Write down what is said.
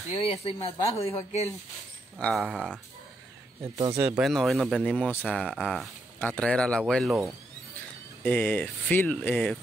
Yo ya estoy más bajo, dijo aquel. Ajá. Entonces, bueno, hoy nos venimos a traer al abuelo Phil.